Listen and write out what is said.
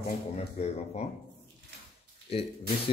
Fonds commun pour les enfants. Et WC.